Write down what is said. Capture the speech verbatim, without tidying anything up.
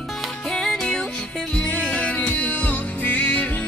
Can you hear me?